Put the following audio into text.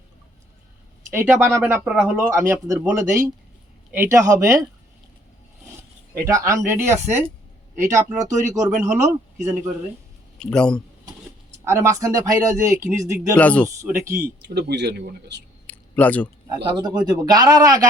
এইটা বানাবেন আপনারা হলো, আমি আপনাদের বলে দেই, এইটা হবে, এটা আনরেডি আছে, এটা আপনারা তৈরি করবেন হলো কি জানি করে রে, গ্রাউন্ড। আরে মাঝখান দিয়ে ফাইরা যে কিনিস দিক দিয়ে প্লাজো। ওটা কি? ওটা বুঝে নিব না কাজটা। প্লাজো। আর তারপর তো কইতে হবে গারারা।